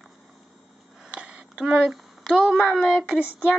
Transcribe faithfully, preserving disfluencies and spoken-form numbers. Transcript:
Tu mamy, tu mamy Krystiana.